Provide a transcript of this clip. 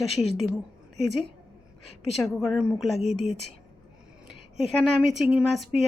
শীষ দিব। এই যে প্রেশার কুকারের মুখ লাগিয়ে দিয়েছি। এখানে আমি চিংড়ি মাছ, পেঁয়াজ।